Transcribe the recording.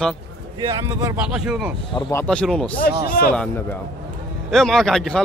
يا عم ب 14 ونص. 14 ونص. الصلاة على النبي يا عم. إيه معاك يا حق خالد؟